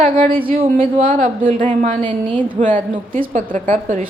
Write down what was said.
आघाडीचे उमेदवार अब्दुल रहमान यांनी धुळ्यात नुकतीच पत्रकार परिषद.